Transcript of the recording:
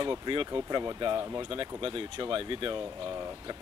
Ovo prilika upravo da možda neko gledajući ovaj video.